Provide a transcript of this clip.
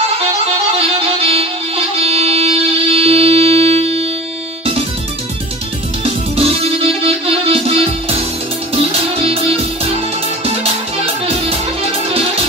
(no speech)